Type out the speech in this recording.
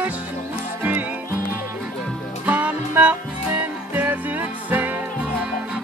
Stream upon the mountains and the desert sand.